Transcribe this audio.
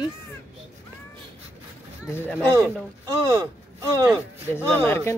This is American dog. This is American.